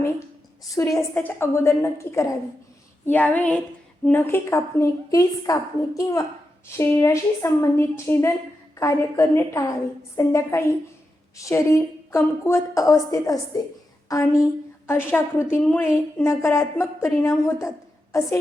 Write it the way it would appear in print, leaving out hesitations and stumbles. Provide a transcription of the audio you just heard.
सूर्यास्ताच्या अगोदर नक्की करावी. या वेळेत नखे कापणे, केस कापणे किंवा शरीराशी संबंधित छेदन कार्य करणे टाळावे. संध्याकाळी शरीर कमकुवत अवस्थेत असते आणि अशा कृतींमुळे नकारात्मक परिणाम होतात असे.